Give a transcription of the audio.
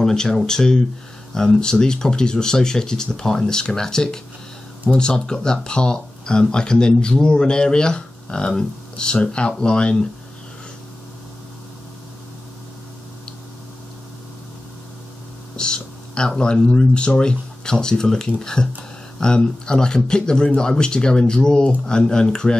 And channel 2. So these properties are associated to the part in the schematic. Once I've got that part, I can then draw an area. So outline room, sorry, can't see for looking. And I can pick the room that I wish to go and draw and create.